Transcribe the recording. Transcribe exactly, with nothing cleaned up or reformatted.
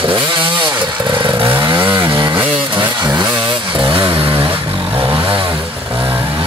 (no speech)